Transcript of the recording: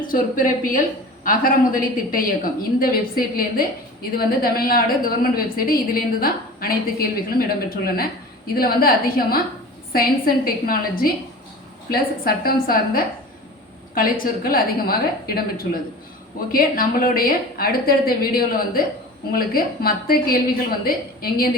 சொற்பிறப்பியல் அகர முதலி திட்ட இயக்கம் இந்த வெப்சைட்லேருந்து, இது வந்து தமிழ்நாடு கவர்மெண்ட் வெப்சைட்டு, இதுலேருந்து தான் அனைத்து கேள்விகளும் இடம்பெற்றுள்ளன. இதில் வந்து அதிகமாக science and technology plus சட்டம் சார்ந்த கலைச்சொற்கள் அதிகமாக இடம்பெற்றுள்ளது. ஓகே, நம்மளுடைய அடுத்தடுத்த வீடியோவில் வந்து உங்களுக்கு மற்ற கேள்விகள் வந்து எங்கேருந்து